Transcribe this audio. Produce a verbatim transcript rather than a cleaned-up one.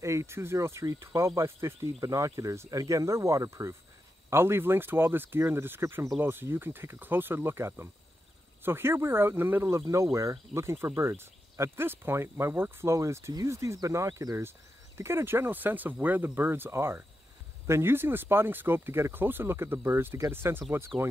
A two zero three twelve by fifty binoculars, and again, they're waterproof. I'll leave links to all this gear in the description below so you can take a closer look at them. So here we are out in the middle of nowhere looking for birds. At this point, my workflow is to use these binoculars to get a general sense of where the birds are. Then using the spotting scope to get a closer look at the birds to get a sense of what's going